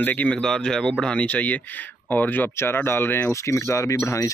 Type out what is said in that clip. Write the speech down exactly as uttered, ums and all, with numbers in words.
अंडे की मिकदार जो है वो बढ़ानी चाहिए और जो आप चारा डाल रहे हैं उसकी मिकदार भी बढ़ानी।